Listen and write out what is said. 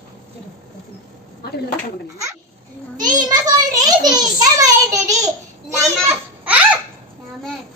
சீக்கிரமா சொல்றீ, சீக்கிரமா எழுதுடி. Lemon. Lemon.